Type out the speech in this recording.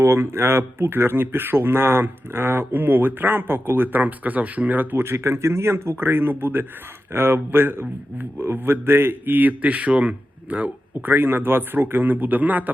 Путлер не пішов на умови Трампа, коли Трамп сказав, що миротворчий контингент в Україну буде введе, і те, що Україна 20 років не буде в НАТО.